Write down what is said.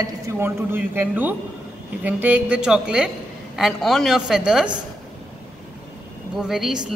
If you want to do, you can do. You can take the chocolate and on your feathers go very slowly.